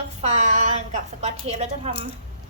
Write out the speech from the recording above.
ฟางกับสกอตเทปแล้วจะทำ